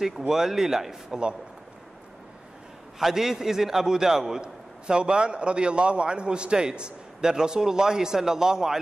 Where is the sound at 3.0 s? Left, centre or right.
Centre.